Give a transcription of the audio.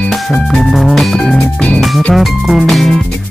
Happy birthday to Virat Kohli.